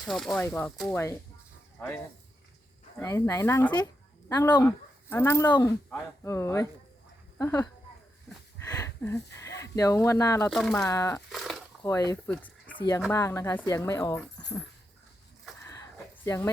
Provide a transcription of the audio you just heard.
ชอบอ้อยกว่ากล้วย ไหนไหนนั่งสิ นั่งลง เอานั่งลงโอ้ย เดี๋ยวงวดหน้าเราต้องมาคอยฝึกเสียงบ้างนะคะ เสียงไม่ออก เสียงไม่